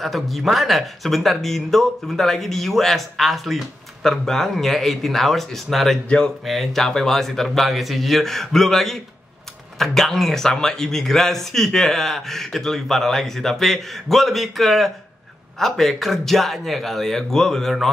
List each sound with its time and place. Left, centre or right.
0.0 s speech: centre
6.0 s speech: centre
6.4 s speech: centre